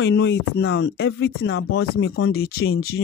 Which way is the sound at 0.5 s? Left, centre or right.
Left.